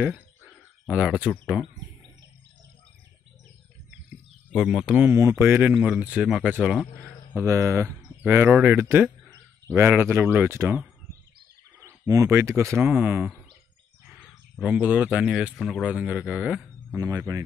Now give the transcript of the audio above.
அதை அடைச்சி விட்டோம். ஒரு மொத்தமாக 3 பயிர் என்னமோ இருந்துச்சு மக்காச்சோளம். அதை வேரோடு எடுத்து வேறு இடத்துல உள்ளே வச்சுட்டோம். 3 பயிற்றுக்கோசரம் ரொம்ப தூரம் தண்ணி வேஸ்ட் பண்ணக்கூடாதுங்கிறதுக்காக அந்த மாதிரி பண்ணிட்டோம்.